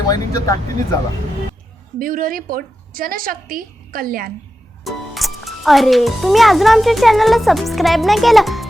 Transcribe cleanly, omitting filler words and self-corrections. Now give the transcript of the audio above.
वाहिनीच्या ताकदीनेच झाला. Bureau report, Janshakti, Kalyan. अरे, तुम्ही अजून आमच्या चॅनलला सबस्क्राईब नाही केलं?